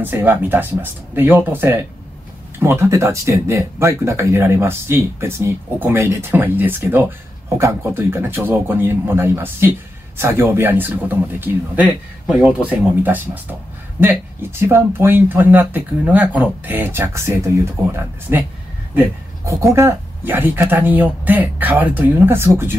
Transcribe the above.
性は満たしますと。で、用途性。もう建てた時点でバイク中入れられますし、別にお米入れてもいいですけど、保管庫というかね、貯蔵庫にもなりますし、作業部屋にすることもできるので、もう用途性も満たしますと。で、一番ポイントになってくるのがこの定着性というところなんですね。で、ここがやり方によって変わるというのがすごく重